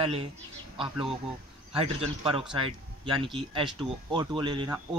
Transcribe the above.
पहले आप लोगों को हाइड्रोजन परऑक्साइड यानी कि H2O O2 ले लेना।